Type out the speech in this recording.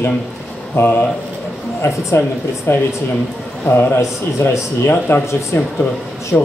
Официальным представителям из России, а также всем, кто счел.